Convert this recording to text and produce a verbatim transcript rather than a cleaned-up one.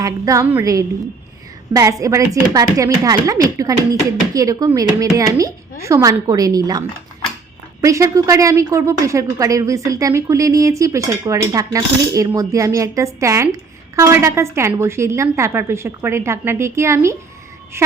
একদম রেডি। ব্যাস, এবারে যে পাত্রে আমি ঢাললাম, একটুখানি নিচের দিকে এরকম মেরে মেরে আমি সমান করে নিলাম। প্রেশার কুকারে আমি করব। প্রেশার কুকারের হুইসেলটা আমি খুলে নিয়েছি। প্রেশার কুকারের ঢাকনা খুলে এর মধ্যে আমি একটা স্ট্যান্ড, খাবার রাখা স্ট্যান্ড বসিয়ে দিলাম। তারপর প্রেশার কুকারের ঢাকনা ঢেকে আমি।